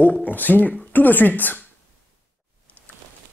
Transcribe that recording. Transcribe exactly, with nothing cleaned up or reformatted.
On signe tout de suite.